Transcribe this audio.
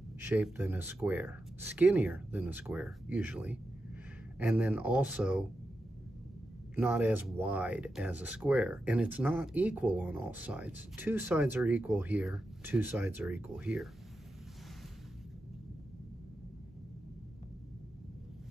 shape than a square, skinnier than a square usually, and then also not as wide as a square. And it's not equal on all sides. Two sides are equal here, two sides are equal here.